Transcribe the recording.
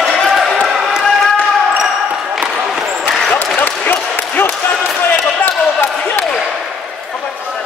Dobrze, dobrze, już, już, każdy swojego, brawo chłopaki, już!